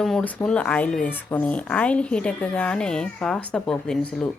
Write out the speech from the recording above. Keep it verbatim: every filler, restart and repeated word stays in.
మూడు స్పూన్లు ఆయిల్ వేసుకొని, ఆయిల్ హీట్ ఎక్కగానే కాస్త పోపు దినుసులు.